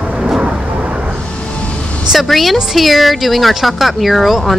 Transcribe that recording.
So Brianna's here doing our chalk art mural on